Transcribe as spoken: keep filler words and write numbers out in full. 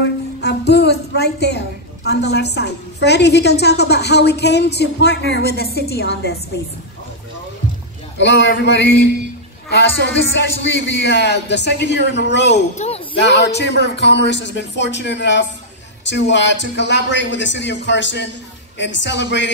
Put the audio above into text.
Uh, booth right there on the left side. Fred, if you can talk about how we came to partner with the city on this, please. Hello, everybody. Uh, so this is actually the uh, the second year in a row that our Chamber of Commerce has been fortunate enough to uh, to collaborate with the City of Carson in celebrating.